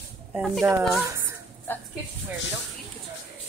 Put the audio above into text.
And that's kitchenware. We don't need kitchenware.